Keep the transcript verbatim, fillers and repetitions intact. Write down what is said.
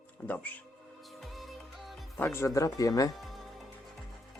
Dobrze. Także drapiemy.